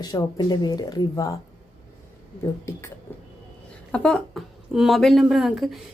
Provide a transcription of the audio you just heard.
ഷോപ്പിന്റെ പേര് റിവ ബ്യൂട്ടിക്. അപ്പോൾ മൊബൈൽ നമ്പർ നമുക്ക്.